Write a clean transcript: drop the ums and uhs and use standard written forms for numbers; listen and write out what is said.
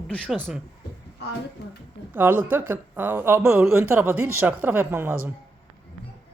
Düşmesin. Ağırlık mı? Ağırlık derken ama ön tarafa değil işte arka tarafa yapman lazım.